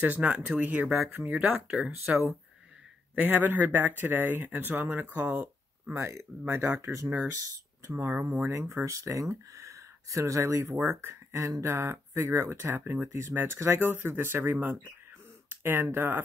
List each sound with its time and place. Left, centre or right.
0.0 s speech: right
0.8 s speech: centre
1.3 s speech: centre
3.2 s speech: right
5.1 s a sound: right
5.9 s speech: right
8.1 s speech: right
8.5 s speech: right